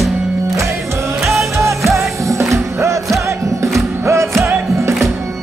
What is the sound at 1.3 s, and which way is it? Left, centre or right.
Music, right.